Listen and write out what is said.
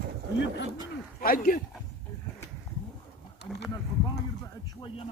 يجيب حق منو؟ حقه. عندنا الفطاير بعد شوية.